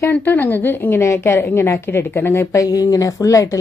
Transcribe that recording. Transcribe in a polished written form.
എന്നിട്ട് ഞങ്ങൾക്ക് ഇങ്ങനെ ഇങ്ങനെ ആക്കിയിട്ട് എടുക്കാം. ഞങ്ങൾ ഇപ്പം ഇങ്ങനെ ഫുള്ളായിട്ട്.